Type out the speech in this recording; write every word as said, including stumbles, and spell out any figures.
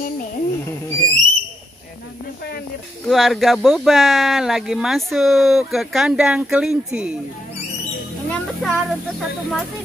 Ini. Keluarga Boba lagi masuk ke kandang kelinci. Ini yang besar untuk satu mas.